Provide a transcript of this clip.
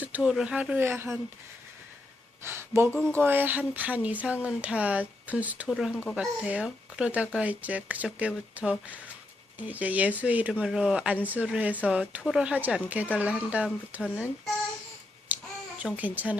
토를 하루에 한 먹은 거에 한 반 이상은 다 분수토를 한 것 같아요. 그러다가 이제 그저께부터 이제 예수의 이름으로 안수를 해서 토를 하지 않게 해달라 한 다음부터는 좀 괜찮아.